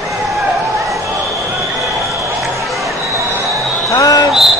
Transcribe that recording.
Time.